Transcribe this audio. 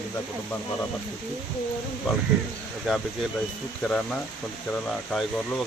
ఆ కుటుంబాన్ని పరామర్శించి వాళ్ళకి ఒక 50 కేజీల రైస్, కిరాణా, కొన్ని కిరాణా కాయగూరలు.